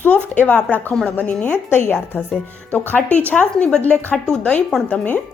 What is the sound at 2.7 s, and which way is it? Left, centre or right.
A woman's voice, left.